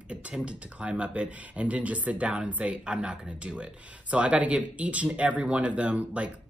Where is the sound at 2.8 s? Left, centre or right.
Right.